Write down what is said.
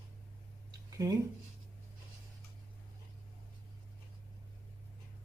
Okay.